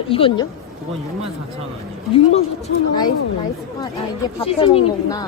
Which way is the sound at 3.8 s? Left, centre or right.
Centre.